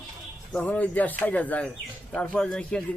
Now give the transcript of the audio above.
তখন ওই দেশ সাইডা যায়, তারপর কিন্তু।